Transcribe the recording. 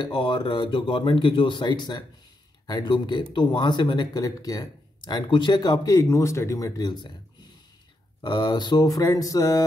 और जो गवर्नमेंट के जो साइट्स हैं हैंडलूम के, तो वहाँ से मैंने कलेक्ट किए हैं एंड कुछ एक आपके इग्नू स्टडी मटेरियल्स हैं। So friends,